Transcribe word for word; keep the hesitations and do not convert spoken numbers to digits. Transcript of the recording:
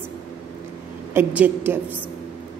Adjectives.